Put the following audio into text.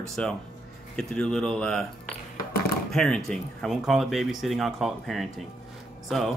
So get to do a little parenting. I won't call it babysitting, I'll call it parenting. So.